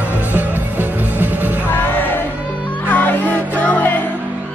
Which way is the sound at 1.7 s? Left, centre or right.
Left.